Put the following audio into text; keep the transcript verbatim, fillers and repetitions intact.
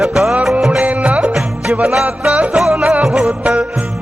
करुणेन जीवनाचं सोनं होत.